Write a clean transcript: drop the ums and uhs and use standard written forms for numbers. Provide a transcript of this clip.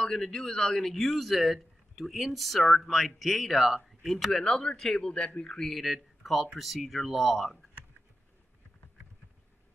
I'm going to do is I'm going to use it to insert my data into another table that we created called procedure log.